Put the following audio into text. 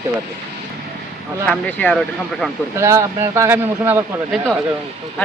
পারবে। সামনে সে আর ওইটা সম্প্রসারণ করবে। তাহলে আপনারা তো আগামী মৌসুমে আবার করবেন, তাই তো?